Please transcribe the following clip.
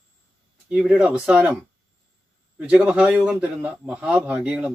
ഈ വീഡിയോയുടെ അവസാനം രുചക മഹായോഗം തരുന്ന മഹാഭാഗ്യങ്ങൾ.